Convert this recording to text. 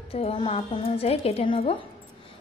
তো মাপ অনুযায়ী কেটে নেব।